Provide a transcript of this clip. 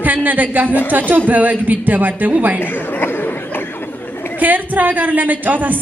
ከነ ደጋፊዎቻቸው በወግ ቢደባደቡ ባይ ነኝ። ከኤርትራ ጋር ለመጫወት።